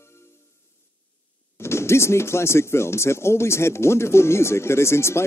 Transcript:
Disney classic films have always had wonderful music that has inspired.